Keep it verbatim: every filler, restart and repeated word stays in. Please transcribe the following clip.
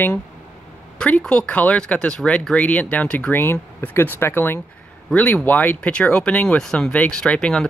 Pretty cool color. It's got this red gradient down to green with good speckling. Really wide picture opening with some vague striping on the